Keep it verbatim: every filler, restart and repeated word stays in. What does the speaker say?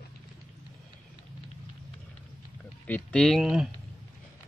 Kepiting.